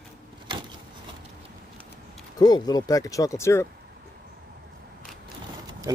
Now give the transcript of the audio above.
Cool, little pack of chocolate syrup. And